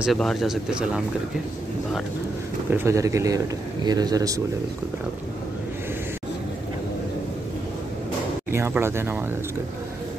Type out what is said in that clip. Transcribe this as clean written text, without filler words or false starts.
से बाहर जा सकते हैं सलाम करके बाहर, फिर फजर के लिए बैठे। ये रोज़ा रसूल है बिल्कुल बराबर। यहाँ पढ़ाते हैं नमाज आजकल।